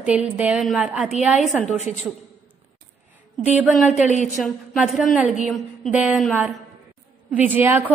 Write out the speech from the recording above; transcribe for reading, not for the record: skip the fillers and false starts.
ദേവന്മാർ അതിയായി സന്തോഷിച്ചു. ദീപങ്ങൾ തെളിയിച്ചും മധുരം നൽകിയും ദേവന്മാർ വിജയാഘോഷം.